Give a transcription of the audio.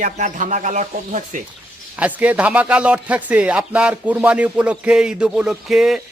আপনার ধামাকা লট কত থাকছে? আজকে ধামাকা লট থাকছে আপনার কুরবানি উপলক্ষে, ঈদ উপলক্ষে।